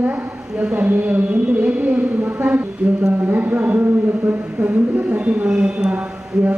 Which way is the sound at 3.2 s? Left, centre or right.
Right.